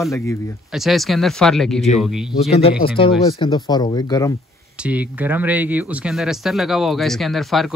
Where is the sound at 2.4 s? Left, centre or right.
Centre.